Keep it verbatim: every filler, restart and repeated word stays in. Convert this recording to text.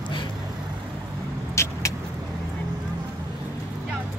(no speech)